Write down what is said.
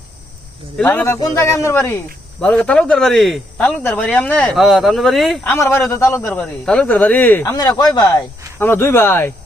ভালুকা কোন জায়গায় আপনার বাড়ি? ভালো তালুকদার বাড়ি। তালুকদার বাড়ি আপনার? হ্যাঁ, আপনার বাড়ি? আমার বাড়ি তো তালুকদার বাড়ি। তালুকদার বাড়ি। আপনারা কয় ভাই? আমরা দুই ভাই।